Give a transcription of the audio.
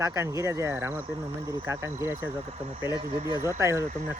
કાકાને ઘીરે છે રામાપીરનું મંદિર, કાકાને ઘીરે છે. જો કે તમે પહેલેથી વિડીયો જોતા હો તો તમને.